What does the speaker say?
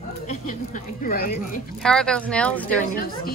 Right. How are those nails doing?